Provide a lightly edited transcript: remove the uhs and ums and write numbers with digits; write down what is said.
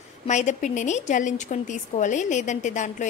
మైదాపిండిని జల్లించుకొని తీసుకోవాలి, లేదంటే దాంట్లో